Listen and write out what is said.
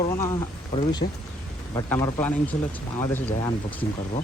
করবো না পরের বিষয়, বাট আমার প্ল্যানিং ছিল হচ্ছে বাংলাদেশে যাই আনবক্সিং করবো।